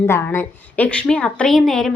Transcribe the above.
എന്താണ്? ലക്ഷ്മി അത്രയും നേരം.